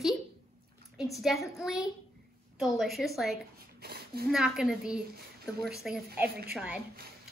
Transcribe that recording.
It's definitely delicious. Like, not gonna be the worst thing I've ever tried.